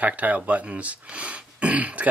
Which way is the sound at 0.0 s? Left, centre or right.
Right.